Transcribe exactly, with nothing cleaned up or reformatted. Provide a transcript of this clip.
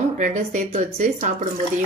ரெண்டும் சேர்த்து வச்சு சாப்பிடும்போது.